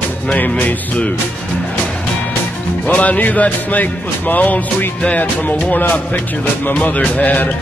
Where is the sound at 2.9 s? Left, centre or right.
Left.